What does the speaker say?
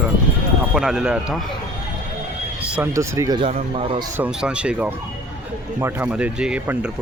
आपण आलेलो आहे आता संत श्री गजानन महाराज संस्थान शेगाव मठामध्ये, जे पंढरपूर.